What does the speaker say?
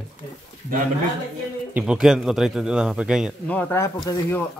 ¿Y por qué no trajiste una más pequeña? No la traje porque dije yo,